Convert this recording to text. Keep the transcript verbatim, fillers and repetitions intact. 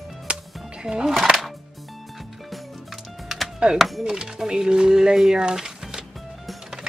Okay. Oh, we need, let me layer.